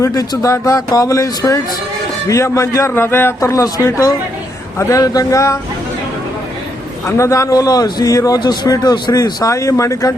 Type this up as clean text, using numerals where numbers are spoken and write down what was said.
Sweet ఇచ్చుదాట Komali sweets, VM మంజర్ రథయాత్రలో sweet. అదేవిధంగా అన్నదానంలో ఈరోజు sweet Shri Sai Manikanta.